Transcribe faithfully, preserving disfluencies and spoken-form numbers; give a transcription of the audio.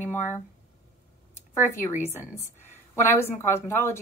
Anymore for a few reasons. When I was in cosmetology